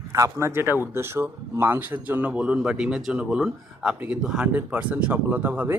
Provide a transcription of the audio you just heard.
আপনার যেটা উদ্দেশ্য, মাংসের জন্য বলুন বা ডিমের জন্য বলুন, আপনি কিন্তু 100% সফলতাভাবে।